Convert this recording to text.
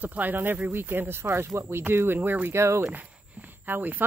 Multiplied on every weekend as far as what we do and where we go and how we find.